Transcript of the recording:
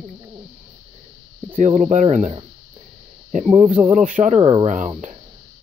You can see a little better in there. It moves a little shutter around.